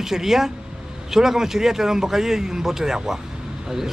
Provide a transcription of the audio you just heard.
Comisaría, solo la comisaría te da un bocadillo y un bote de agua.